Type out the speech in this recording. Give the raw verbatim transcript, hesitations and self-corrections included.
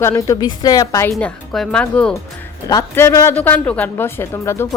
দোকান তো বিশ্রাইয়া পাই না। কয় মা গো, রাত্রের বেলা দোকান টোকান বসে, তোমরা দুপুর।